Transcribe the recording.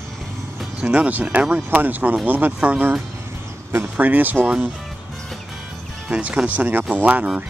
So notice that every putt is going a little bit further than the previous one, and he's kind of setting up a ladder.